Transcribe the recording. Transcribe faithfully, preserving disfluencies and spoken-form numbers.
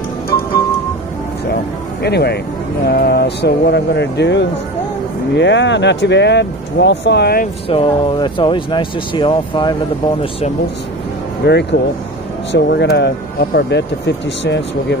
So anyway, uh, so what I'm gonna do, yeah, not too bad. All five, so that's always nice to see all five of the bonus symbols. Very cool. So we're gonna up our bet to fifty cents. We'll give